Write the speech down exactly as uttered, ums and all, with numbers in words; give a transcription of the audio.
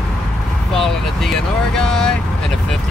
Following a D N R guy and a fifty.